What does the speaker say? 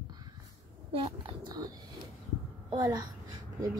Là, attendez. Voilà. Le